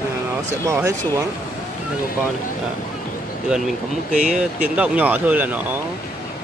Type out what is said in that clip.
Nó sẽ bò hết xuống. Đây một con này. Đó. Chỉ cần mình có một cái tiếng động nhỏ thôi là nó.